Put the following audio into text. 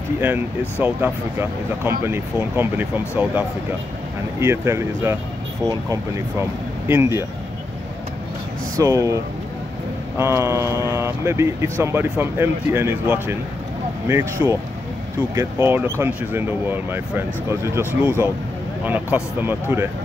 MTN is South Africa, is a company, phone company from South Africa, and Airtel is a phone company from India. So maybe if somebody from MTN is watching, make sure to get all the countries in the world, my friends, because you just lose out on a customer today.